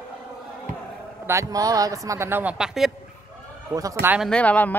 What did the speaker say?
ផ្ដាច់មកបាទក៏ស្មានតែនៅមកប៉ះទៀតព្រោះសោកស្ដាយមែនទេបាទ។